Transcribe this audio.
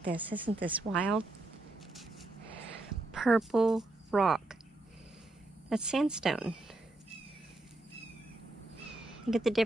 This, isn't this wild? Purple rock. That's sandstone. Look at the